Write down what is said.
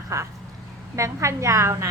ค่ะ แบงค์พันยาวนะ